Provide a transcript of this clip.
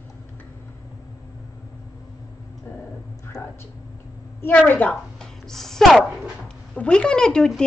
Project. Here we go. So we're gonna do